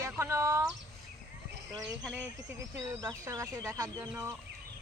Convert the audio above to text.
এখনো তো এখানে কিছু কিছু দর্শক আছে দেখার জন্য।